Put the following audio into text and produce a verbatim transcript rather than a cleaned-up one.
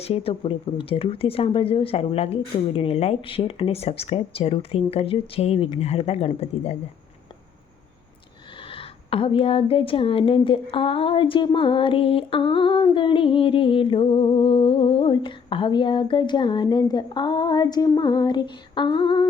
છે, તો પૂરેપૂરું જરૂરથી સાંભળજો. સારું લાગે તો વિડીયોને લાઇક, શેર અને સબસ્ક્રાઈબ જરૂરથી કરજો. જય વિઘ્નહર્તા ગણપતિ દાદા. આવ્યા ગજાનંદ આજ મારે આંગણે રે લોલ, આવ્યા ગજાનંદ આજ મારે.